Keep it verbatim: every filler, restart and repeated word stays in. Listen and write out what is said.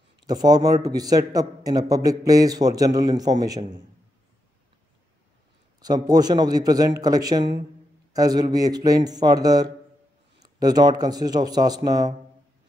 The former to be set up in a public place for general information. Some portion of the present collection, as will be explained further, does not consist of Sasana.